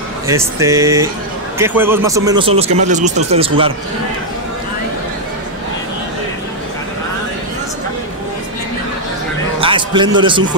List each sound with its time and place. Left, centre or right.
0.3 s speech: centre
9.6 s a man's voice: centre